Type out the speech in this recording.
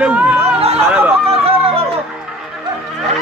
Kalaba.